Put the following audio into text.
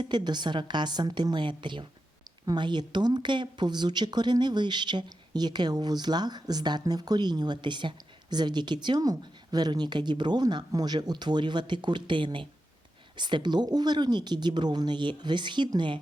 До 40 см. Має тонке повзуче кореневище, яке у вузлах здатне вкорінюватися. Завдяки цьому Вероніка Дібровна може утворювати куртини. Стебло у Вероніки Дібровної висхідне.